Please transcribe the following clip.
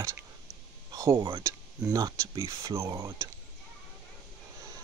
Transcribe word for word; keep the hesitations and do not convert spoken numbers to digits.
Hoard, not to be floored.